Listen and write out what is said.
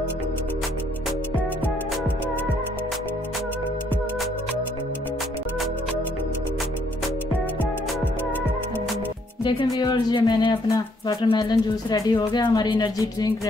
देखें व्यूअर्स, ये मैंने अपना watermelon juice ready हो गया, हमारी एनर्जी ड्रिंक।